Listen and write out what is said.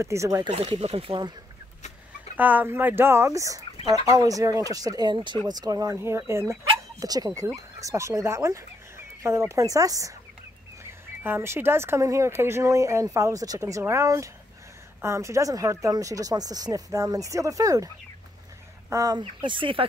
Put these away because they keep looking for them. My dogs are always very interested into what's going on here in the chicken coop, especially that one, my little princess. She does come in here occasionally and follows the chickens around. She doesn't hurt them. She just wants to sniff them and steal their food. Let's see if I